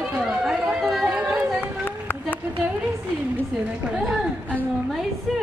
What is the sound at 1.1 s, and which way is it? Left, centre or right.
Chatter, centre.